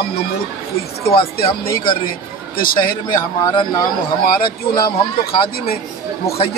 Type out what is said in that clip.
नमूद तो इसके वास्ते हम नहीं कर रहे हैं कि शहर में हमारा नाम, हमारा क्यों नाम, हम तो खादिम हैं। मुखय्यर।